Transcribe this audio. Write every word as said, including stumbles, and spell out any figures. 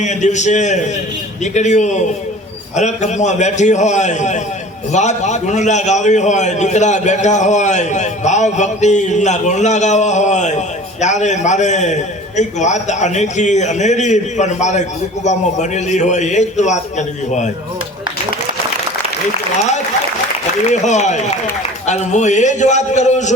દિવસે દીકરીઓ હરખમાં બેઠી હોય, વાત ગુણલા ગાવી હોય, દીકરા બેઠા હોય, ભાવ ભક્તિના ગુણલા ગાવા હોય, ત્યારે મારે એક વાત અનેકી અનેરી પણ મારે ગુરુકૃપામાં બનેલી હોય એ જ વાત કરવી હોય, એ જ વાત કરવી હોય અને હું એ જ વાત કરું છું.